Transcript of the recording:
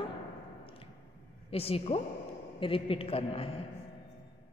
इसी को रिपीट करना है।